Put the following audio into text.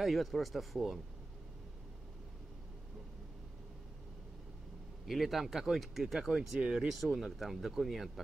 Идет просто фон. Или там какой-нибудь рисунок, там документ.